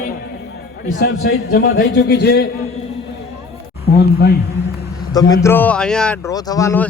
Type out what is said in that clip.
હિસાબ સહિત જમા થઈ ચૂકી છે ઓનલાઈન. તો મિત્રો, અહીંયા ડ્રો થવાનો.